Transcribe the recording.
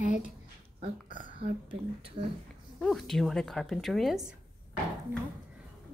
Said a carpenter. Ooh, do you know what a carpenter is? No.